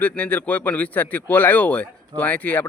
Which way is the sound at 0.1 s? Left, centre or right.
Centre.